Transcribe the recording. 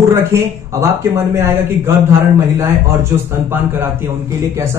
रखें। अब आपके मन में आएगा कि गर्भधारण महिलाएं और जो स्तनपान कराती हैं उनके लिए कैसा